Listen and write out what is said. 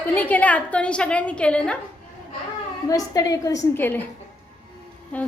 कुणी केलं? आत्तोनी सगळ्यांनी केलं ना? मस्त डेकोरेशन केले.